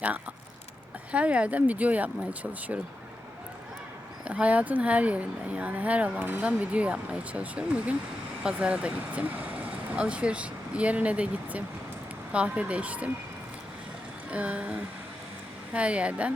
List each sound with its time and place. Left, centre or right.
1.1 s speech: centre
4.3 s speech: centre
14.3 s speech: right